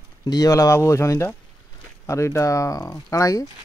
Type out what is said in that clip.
DJ ବାଲା ବାବୁ ଅଛନ୍ ଇଟା। ଆରୁ ଇଟା କାଣା କି?